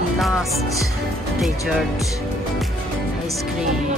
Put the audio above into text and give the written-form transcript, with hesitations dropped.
Last dessert ice cream.